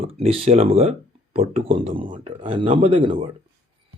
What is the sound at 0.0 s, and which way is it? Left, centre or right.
Speech, right.